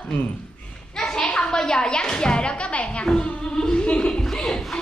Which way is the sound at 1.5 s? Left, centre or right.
Centre.